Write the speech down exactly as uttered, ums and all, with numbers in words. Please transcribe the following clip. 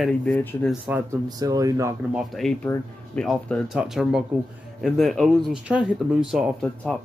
Bitch, and then slapped him silly, knocking him off the apron, I mean off the top turnbuckle. And then Owens was trying to hit the moonsault off the top.